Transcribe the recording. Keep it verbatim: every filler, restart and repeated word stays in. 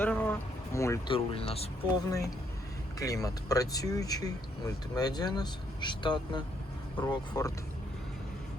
Дерево, мультируль у нас повний, клімат працюючий, мультимедіа у нас штатна, Рокфорд.